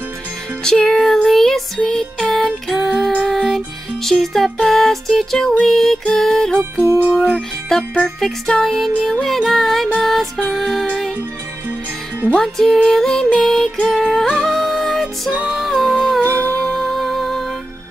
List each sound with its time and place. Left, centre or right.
0.7 s music: centre
4.0 s music: centre
6.6 s music: right
7.7 s music: centre
12.4 s music: centre
16.2 s music: left
16.6 s music: centre